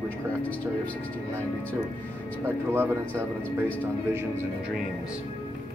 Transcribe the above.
Witchcraft Hysteria of 1692. Spectral evidence, evidence based on visions and dreams.